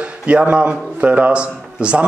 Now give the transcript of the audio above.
Ja mam teraz